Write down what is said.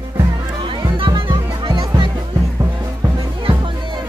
Ahí andaban, allá está Juli. Venía con el.